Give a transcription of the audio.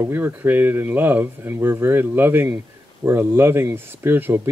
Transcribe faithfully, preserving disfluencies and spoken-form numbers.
We were created in love, and we're very loving, we're a loving spiritual